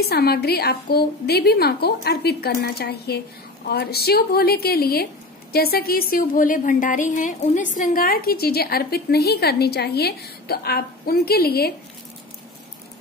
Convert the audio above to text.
सामग्री आपको देवी माँ को अर्पित करना चाहिए। और शिव भोले के लिए, जैसा कि शिव भोले भंडारी हैं, उन्हें श्रृंगार की चीजें अर्पित नहीं करनी चाहिए, तो आप उनके लिए।